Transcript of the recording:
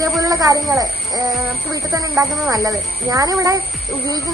ഇതേപോലുള്ള കാര്യങ്ങൾ നമുക്ക് വീട്ടിൽ തന്നെ ഉണ്ടാക്കുന്നത് നല്ലത്. ഞാനിവിടെ ഉപയോഗിക്കുന്ന.